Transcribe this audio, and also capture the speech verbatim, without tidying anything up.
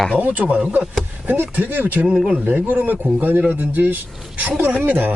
너무 좁아요. 그러니까 근데 되게 재밌는 건 legroom의 공간이라든지 충분합니다.